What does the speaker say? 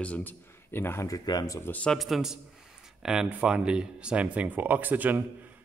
Present in 100 grams of the substance. And finally, same thing for oxygen.